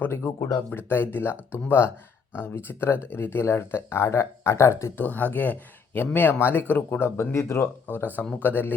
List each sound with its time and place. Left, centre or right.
0.0 s speech: left
5.0 s speech: left
7.9 s speech: left